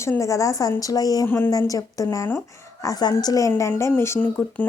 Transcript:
ఉంది కదా, సంచిలో ఏముందని చెప్తున్నాను. ఆ సంచిలో ఏంటంటే మిషన్ కుట్టిన.